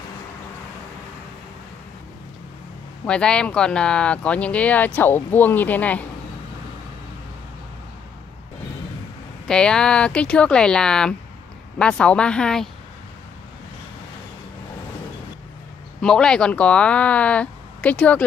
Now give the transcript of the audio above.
Ngoài ra em còn có những cái chậu vuông như thế này. Cái kích thước này là 36 32. Mẫu này còn có kích thước.